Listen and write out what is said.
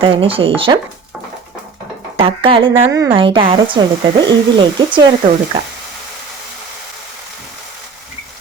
ശേഷം തക്കാളി നന്നായിട്ട് അരച്ചെടുത്തത് ഇതിലേക്ക് ചേർത്ത് കൊടുക്കുക.